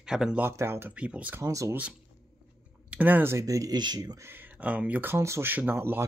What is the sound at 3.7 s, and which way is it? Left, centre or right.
Speech, right.